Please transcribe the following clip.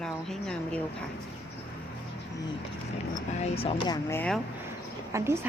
เราให้งามเร็วค่ะ นี่ใส่ลงไป2อย่างแล้ว อันที่